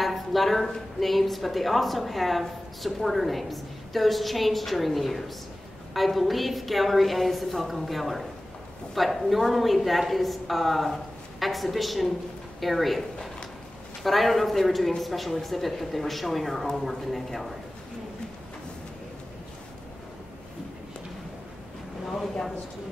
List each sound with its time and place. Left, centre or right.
0.0 s a woman's voice: centre
22.0 s speech: centre